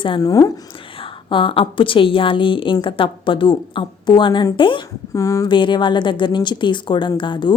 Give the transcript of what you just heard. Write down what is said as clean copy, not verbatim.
అప్పు చెయ్యాలి, ఇంకా తప్పదు. అప్పు అని అంటే వేరే వాళ్ళ దగ్గర నుంచి తీసుకోవడం కాదు.